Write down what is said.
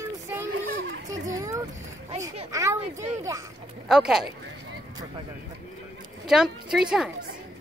You say me to do, I will do that. Okay. Jump 3 times.